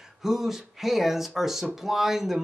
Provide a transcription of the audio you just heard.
Whose hands are supplying the